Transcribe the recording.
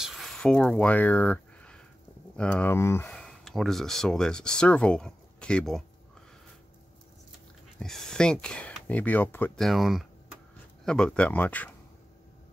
4-wire, what is it sold as? Servo cable. I think maybe I'll put down about that much.